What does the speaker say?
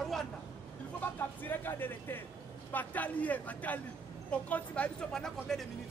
Rwanda, il faut bacapturer carte d'électeur. Batali ye, batali, okoti, bayebi so pendant combien de minutes.